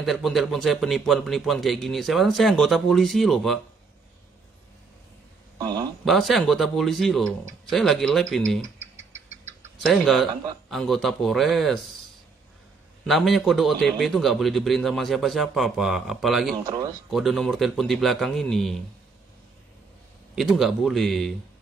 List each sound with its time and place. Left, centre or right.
0.0 s a man's voice: centre
5.6 s speech: centre
6.0 s a man's voice: centre
9.8 s a man's voice: centre
13.0 s a man's voice: centre
16.6 s speech: centre
17.1 s a man's voice: centre
20.3 s a man's voice: centre